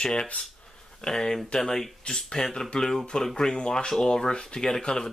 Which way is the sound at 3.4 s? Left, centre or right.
Left.